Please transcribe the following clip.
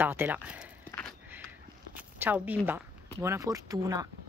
Ciao bimba, buona fortuna.